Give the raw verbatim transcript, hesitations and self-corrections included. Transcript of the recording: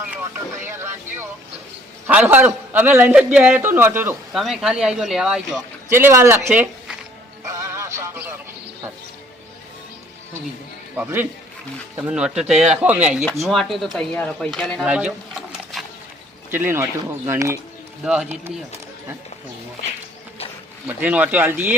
સારું સારું, અમે લઈને જ બે તો નોટો તો. તમે ખાલી આવી જાઓ, લેવા આવી જાઓ. કેટલી વાર લાગશે? શું કીધું? બાપરે, તમે નોટો તૈયાર રાખો, અમે આવીએ. નો આટે તો તૈયાર હે, પૈસા લઈને લાવજો. આવવા. કેટલી નોટો ગણીએ? દસ જેટલી હે. હા? ઓહો. બધી નોટો હાલ દઈએ.